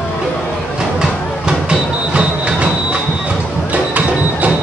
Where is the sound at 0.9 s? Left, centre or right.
Centre.